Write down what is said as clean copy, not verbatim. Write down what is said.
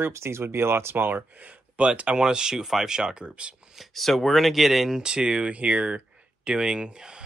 Groups, these would be a lot smaller, but I want to shoot 5-shot groups. So we're going to get into here doing.